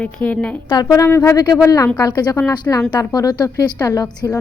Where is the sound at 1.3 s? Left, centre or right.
Left.